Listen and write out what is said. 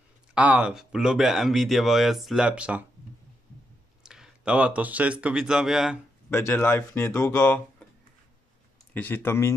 A, lubię Nvidia, bo jest lepsza. Dobra, to wszystko, widzowie. Będzie live niedługo. Jeśli to mi.